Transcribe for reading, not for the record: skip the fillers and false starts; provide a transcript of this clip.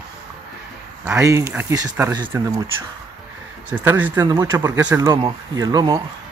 Ahí, aquí se está resistiendo mucho. Se está resistiendo mucho porque es el lomo, y el lomo.